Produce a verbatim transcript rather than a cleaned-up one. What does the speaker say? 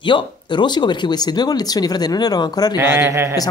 Io rosico perché queste due collezioni, frate, non erano ancora arrivate. Eh. Questa.